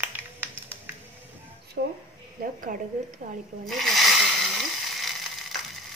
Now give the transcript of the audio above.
So இந்த கடுகு தாளிப்பு வந்து இதில் போட்டுடலாம்.